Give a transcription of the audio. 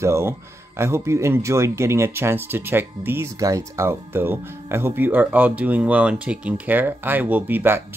So, I hope you enjoyed getting a chance to check these guys out though. I hope you are all doing well and taking care. I will be back.